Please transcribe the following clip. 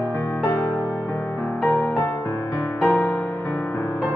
(no speech)